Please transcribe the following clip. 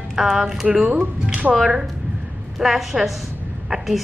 Glue for lashes.